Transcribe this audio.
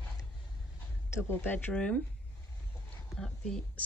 Double bedroom at the